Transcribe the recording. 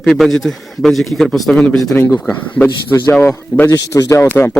Będzie kicker postawiony, będzie treningówka. Będzie się coś działo, to wam.